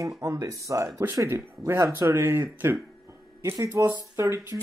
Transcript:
On this side, which we do. We have 32. If it was 32